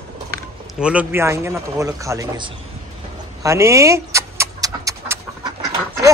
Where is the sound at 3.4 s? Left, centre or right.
Centre.